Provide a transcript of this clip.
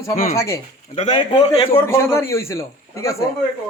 6 মাস আগে। দাদা, एक और 24,000 ই হয়েছিল, ঠিক আছে।